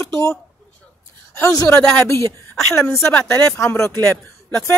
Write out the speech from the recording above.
حنجرة ذهبية أحلى من 7000 عمرو كلاب. لك.